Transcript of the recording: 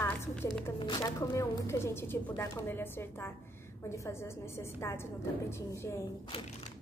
Que ele também já comeu um que a gente, tipo, dá quando ele acertar onde fazer as necessidades no tapetinho higiênico.